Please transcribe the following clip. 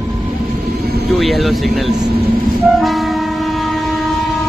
Two yellow signals.